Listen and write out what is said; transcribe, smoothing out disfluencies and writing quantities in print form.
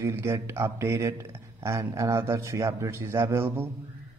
Will get updated and another 3 updates is available.